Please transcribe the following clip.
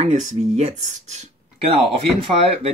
Ist wie jetzt. Genau, auf jeden Fall, wenn